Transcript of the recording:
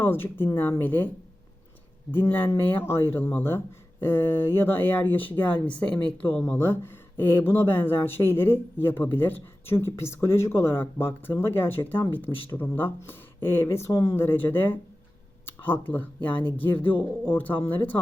Birazcık dinlenmeli, dinlenmeye ayrılmalı ya da eğer yaşı gelmişse emekli olmalı. Buna benzer şeyleri yapabilir. Çünkü psikolojik olarak baktığımda gerçekten bitmiş durumda ve son derecede haklı. Yani girdiği ortamları.